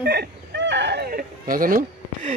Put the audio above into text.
Sanu.